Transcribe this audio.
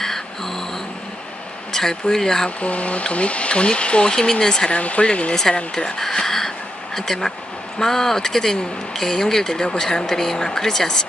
잘 보이려 하고 돈 있고 힘 있는 사람, 권력 있는 사람들한테 막 어떻게든 이렇게 연결되려고 사람들이 막 그러지 않습니까?